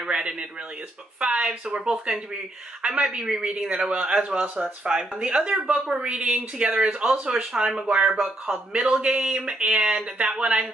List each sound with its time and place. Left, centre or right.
0.0 s speech: centre
8.0 s speech: right